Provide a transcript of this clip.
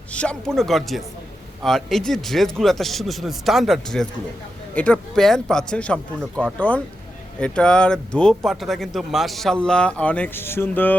সম্পূর্ণ গর্জিয়াস। আর এই যে ড্রেসগুলো, এত সুন্দর সুন্দর স্ট্যান্ডার্ড ড্রেসগুলো, এটার প্যান্ট পাচ্ছেন সম্পূর্ণ কটন। এটার দোপাট্টাটা কিন্তু মাশাআল্লাহ অনেক সুন্দর।